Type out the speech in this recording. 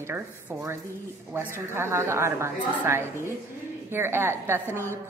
For the Western Cuyahoga Audubon Society here at Bethany.